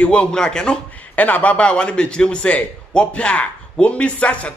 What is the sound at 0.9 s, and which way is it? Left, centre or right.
A man's voice, left.